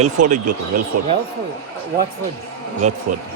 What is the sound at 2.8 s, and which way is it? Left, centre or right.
Speech, centre.